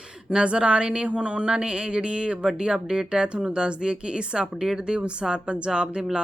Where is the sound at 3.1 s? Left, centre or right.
Right.